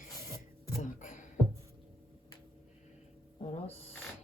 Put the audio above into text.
Так. Раз.